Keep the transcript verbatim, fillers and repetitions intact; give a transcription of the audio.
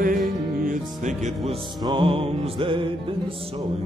You'd think it was storms they'd been sowing.